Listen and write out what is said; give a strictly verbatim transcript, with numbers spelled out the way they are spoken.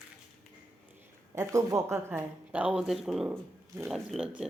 এত বকা খায়, তাও ওদের কোনো লাজ লজ্জা।